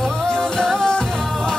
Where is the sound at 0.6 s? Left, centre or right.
Centre.